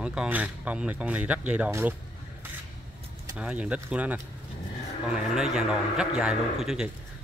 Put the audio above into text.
Con này, bông này, con này rất dày đòn luôn. Đó, dàn đít của nó nè. Con này em nói dàn đòn rất dài luôn cô chú chị.